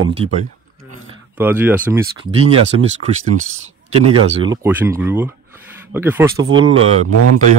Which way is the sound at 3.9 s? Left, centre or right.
Right.